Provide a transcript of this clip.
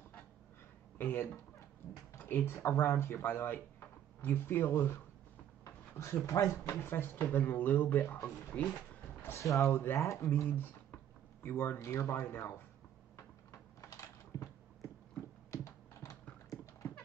And it's around here, by the way. You feel surprisingly festive and a little bit hungry. So that means you are nearby an elf.